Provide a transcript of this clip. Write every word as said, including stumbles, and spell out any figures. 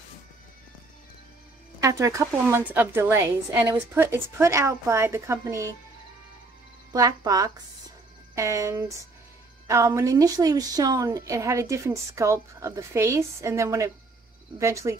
After a couple of months of delays, and it was put it's put out by the company Black Box, and um, when initially it was shown, it had a different sculpt of the face, and then when it eventually